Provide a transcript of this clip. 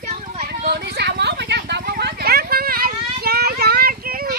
Cường đi sao mốt mà chứ tao có quá.